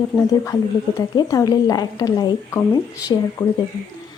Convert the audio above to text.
আপনাদের ভালো লেগে থাকে তাহলে একটা like, comment, share করে দেবেন।